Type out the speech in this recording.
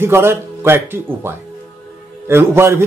করার কয়েকটি উপায়। এই উপায়ের।